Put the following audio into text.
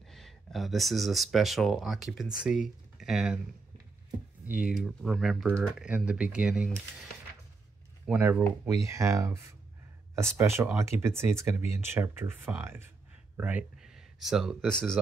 This is a special occupancy, and you remember in the beginning, whenever we have a special occupancy, it's going to be in chapter 5, right? So this is